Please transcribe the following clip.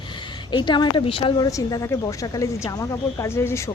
এইটা আমার একটা বিশাল বড় চিন্তা থাকে বর্ষাকালে, যে জামা কাপড় কাচলে যে।